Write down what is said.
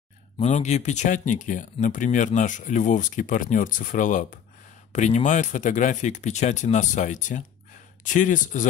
Многие печатники, например, наш львовский партнер Цифролаб, принимают фотографии к печати на сайте через